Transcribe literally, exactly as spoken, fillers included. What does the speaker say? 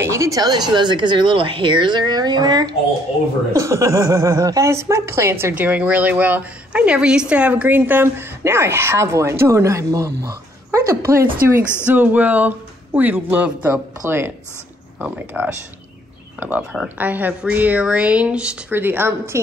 You can tell that she loves it because her little hairs are everywhere. All over it. Guys, my plants are doing really well. I never used to have a green thumb. Now I have one. Don't I, Mama? Aren't the plants doing so well? We love the plants. Oh my gosh. I love her. I have rearranged for the umpteenth.